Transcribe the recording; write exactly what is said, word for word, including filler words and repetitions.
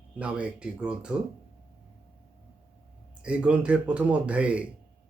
নামে একটি গ্রন্থ। এই গ্রন্থের প্রথম অধ্যায়ে।